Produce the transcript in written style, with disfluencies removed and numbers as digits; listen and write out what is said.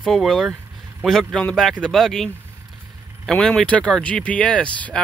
Four-wheeler. We hooked it on the back of the buggy, and when we took our GPS out.